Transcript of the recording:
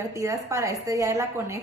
Divertidas para este Día de la Coneja.